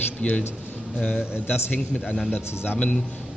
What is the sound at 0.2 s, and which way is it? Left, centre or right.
Speech, left.